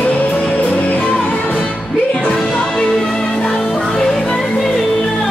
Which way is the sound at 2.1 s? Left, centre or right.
Left.